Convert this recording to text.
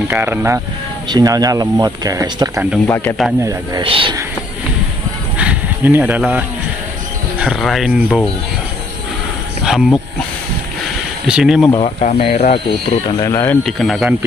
Karena sinyalnya lemot guys, tergantung paketannya ya guys. Ini adalah Rainbow Hammock. Di sini membawa kamera, GoPro dan lain-lain dikenakan.